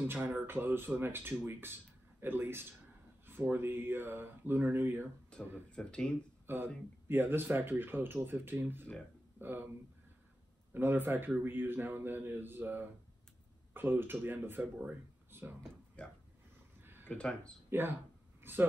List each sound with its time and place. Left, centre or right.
0.0 s speech: right
5.3 s speech: centre
6.4 s speech: right
10.7 s speech: right
16.0 s speech: centre
16.8 s a sound: right
17.1 s speech: centre
17.6 s speech: right